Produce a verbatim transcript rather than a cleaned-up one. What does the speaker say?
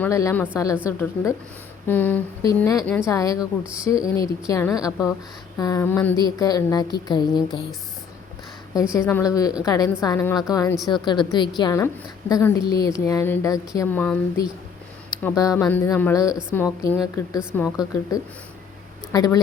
നമ്മളെല്ലാം മസാലാസും ഇട്ടിട്ടുണ്ട്. പിന്നെ ഞാൻ ചായയൊക്കെ കുടിച്ച് ഇങ്ങനെ ഇരിക്കുകയാണ്. അപ്പോൾ മന്തിയൊക്കെ ഉണ്ടാക്കി കഴിഞ്ഞു ഗൈസ്. അതിനുശേഷം നമ്മൾ കടയിൽ നിന്ന് സാധനങ്ങളൊക്കെ വാങ്ങിച്ചതൊക്കെ എടുത്ത് വെക്കുകയാണ്. ഇതാ കണ്ടില്ലേ ഞാൻ ഉണ്ടാക്കിയ മന്തി. അപ്പോൾ മന്തി നമ്മൾ സ്മോക്കിങ്ങൊക്കെ ഇട്ട് സ്മോക്കൊക്കെ ഇട്ട് അടിപൊളി.